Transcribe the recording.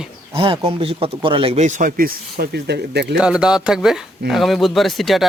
হ্যাঁ, কম বেশি কত করা লাগবে। এই 6 পিস দেখলে। তাহলে দাওয়াত থাকবে আগামী বুধবারে সিটি হাটে।